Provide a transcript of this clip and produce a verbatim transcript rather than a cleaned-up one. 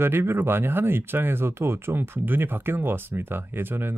리뷰를 많이 하는 입장에서도 좀 눈이 바뀌는 것 같습니다. 예전에는.